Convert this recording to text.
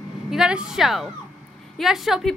You gotta show. You gotta show people.